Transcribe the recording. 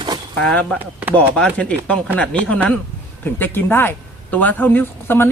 ปลาบ่อบ้านเชนเอกต้องขนาดนี้เท่านั้นถึงจะกินได้ ตัวเท่านิ้วสมัน